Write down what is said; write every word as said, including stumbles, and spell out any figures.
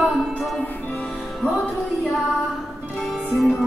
Otro día siendo.